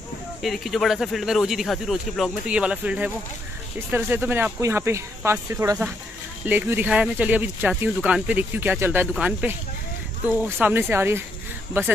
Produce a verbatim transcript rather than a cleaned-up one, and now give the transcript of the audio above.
ये देखिए जो बड़ा सा फील्ड मैं रोज ही दिखाती हूँ रोज के ब्लॉग में, तो ये वाला फील्ड है वो इस तरह से। तो मैंने आपको यहाँ पे पास से थोड़ा सा लेक व्यू दिखाया है। मैं चलिए अभी जाती हूँ दुकान पे, देखती हूँ क्या चल रहा है दुकान पे। तो सामने से आ रही है बस।